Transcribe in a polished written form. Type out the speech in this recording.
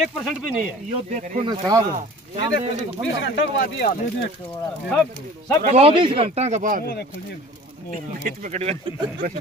1% भी नहीं है। यो देखो ना साहब, ये देखो जी, 20 घंटों के बाद ही हाल है। सब 24 घंटा के बाद।